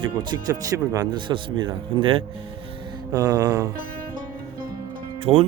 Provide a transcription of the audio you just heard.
그리고 직접 칩을 만들었습니다. 근데 좋은.